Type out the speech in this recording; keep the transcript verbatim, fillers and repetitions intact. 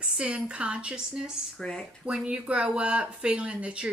Sin consciousness. Correct. When you grow up feeling that you're